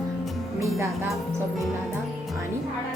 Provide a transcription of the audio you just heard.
मी, दादा, स्वप्नील दादा आणि.